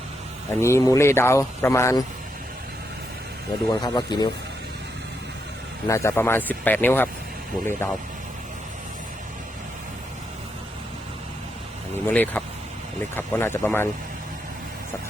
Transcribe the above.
อันนี้มูเล่ดาวประมาณ เดี๋ยวดูกันครับว่ากี่นิ้ว น่าจะประมาณ 18 นิ้วครับมูเล่ดาว อันนี้มูเล่ครับมูเล่ครับก็น่าจะประมาณ สัก